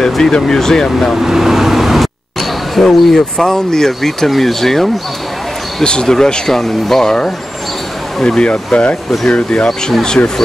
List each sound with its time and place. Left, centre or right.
0.0 s speech: centre
1.1 s vehicle: centre
2.7 s speech: centre
9.3 s speech: left
9.7 s speech: centre